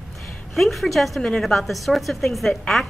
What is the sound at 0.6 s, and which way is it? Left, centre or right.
A woman's voice, centre.